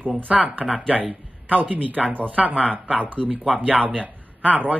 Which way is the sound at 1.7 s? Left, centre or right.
Right.